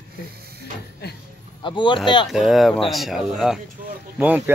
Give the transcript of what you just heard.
ابو اور تے۔ ماشاءاللہ۔ ٻہوں۔